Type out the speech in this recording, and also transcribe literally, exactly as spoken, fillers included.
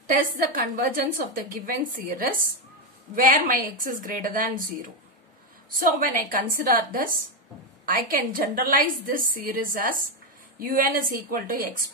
Test the convergence of the given series where my x is greater than zero. So when I consider this, I can generalize this series as un is equal to x.